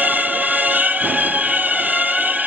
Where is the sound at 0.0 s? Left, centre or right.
Right.